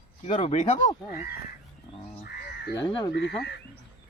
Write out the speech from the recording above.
কি করবো, বিড়ি খাবো? হ্যাঁ, তুই জানিস না আমি বিড়ি খাও।